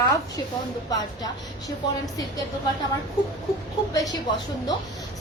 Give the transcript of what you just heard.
Chiffon dupatta. Chiffon and সিল্কের দোপাট্টা আমার খুব খুব খুব বেশি পছন্দ।